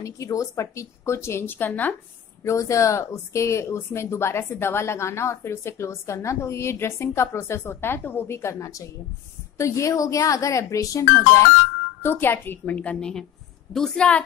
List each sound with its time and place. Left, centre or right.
0.0 s speech: left
2.4 s a woman's voice: left
12.0 s a woman's voice: left; by 14.2 s centre